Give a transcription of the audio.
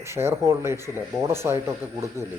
Share ഹോൾഡേഴ്സിന് ബോണസായിട്ടൊക്കെ കൊടുക്കുകയില്ലേ?